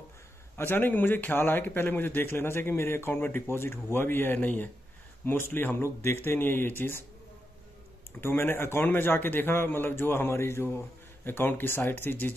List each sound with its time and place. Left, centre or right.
0.6 s a man's voice: left
8.2 s a man's voice: left